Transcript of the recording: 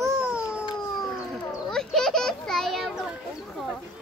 Saya.